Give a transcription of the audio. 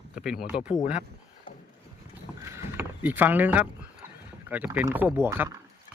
จะเป็นหัวตัวผู้นะครับ อีกฝั่งหนึ่งครับ ก็จะเป็นขั้วบวกครับ